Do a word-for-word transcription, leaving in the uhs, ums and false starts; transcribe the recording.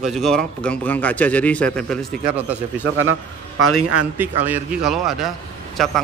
Juga orang pegang-pegang kaca, jadi saya tempelin stiker Don't Touch the Visor karena paling antik alergi kalau ada cat tangan.